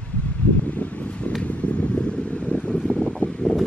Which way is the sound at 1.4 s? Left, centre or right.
Left.